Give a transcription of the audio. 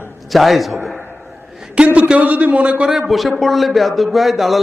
জায়েজ হবে। কিন্তু কেউ যদি মনে করে বসে পড়লে বেয়াদবি হয়, দাঁড়ালে।